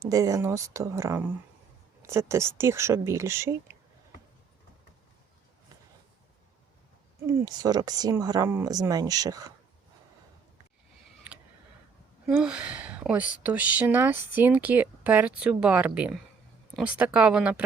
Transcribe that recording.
90 грам. Це з тих, що більший. 47 грам з менших. Ну, ось товщина стінки перцю Барбі. Ось така вона.